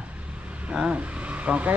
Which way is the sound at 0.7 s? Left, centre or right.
Right.